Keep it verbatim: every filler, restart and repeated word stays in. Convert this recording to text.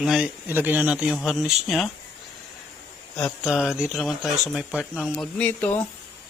Na, ilagay na natin yung harness niya. At uh, dito naman tayo sa may part ng magneto.